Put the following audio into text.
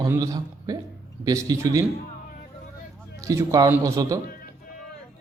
বন্ধ থাকবে বেশ কিছুদিন, কিছু কারণবশত।